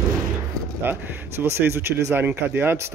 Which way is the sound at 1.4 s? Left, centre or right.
Right.